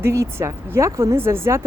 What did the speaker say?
Дивіться, як вони завзято.